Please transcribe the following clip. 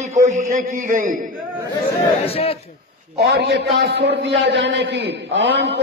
कोशिशें की गई और ये तासुर दिया जाने की आम।